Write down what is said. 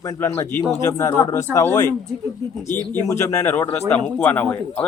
પ્લાનમાં જે મુજબના રોડ રસ્તા હોય એ મુજબના એને રોડ રસ્તા મૂકવાના હોય. હવે.